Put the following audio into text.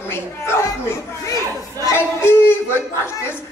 Me, felt me. And even, watch this,